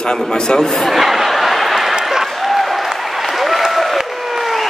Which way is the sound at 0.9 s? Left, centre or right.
Centre.